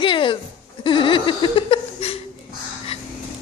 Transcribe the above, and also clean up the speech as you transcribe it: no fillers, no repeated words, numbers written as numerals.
Is.